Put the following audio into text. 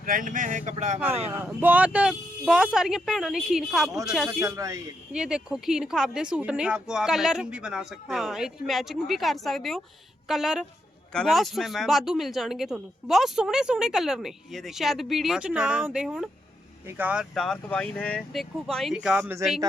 Trend में है कपड़ा हमारे यहाँ। ਹਾਂ, ਬਹੁਤ ਬਹੁਤ ਸਾਰੀਆਂ ਭੈਣਾਂ ਨੇ ਖੀਨ ਖਾਬ ਪੁੱਛਿਆ ਸੀ। बहुत अच्छा चल रहा है ये। ਇਹ ਦੇਖੋ, ਖੀਨ ਖਾਬ ਦੇ ਸੂਟ ਨੇ। आपको आप ਕਲਰ मैचिंग भी बना सकते हो। ਹਾਂ, ਇਹ ਮੈਚਿੰਗ ਵੀ ਕਰ ਸਕਦੇ ਹੋ। ਕਲਰ ਬਹੁਤ इसमें मैम ਵਾਧੂ ਮਿਲ ਜਾਣਗੇ ਤੁਹਾਨੂੰ। ਬਹੁਤ ਸੋਹਣੇ ਸੋਹਣੇ ਕਲਰ ਨੇ। ये देखिए, ਸ਼ਾਇਦ ਵੀਡੀਓ 'ਚ ਨਾ mustard ਆਉਂਦੇ ਹੋਣ। एक और डार्क वाइन है। ਦੇਖੋ, ਵਾਈਨ। एक आप मेजेंटा।